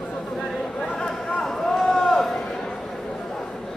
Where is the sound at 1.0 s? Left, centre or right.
Centre.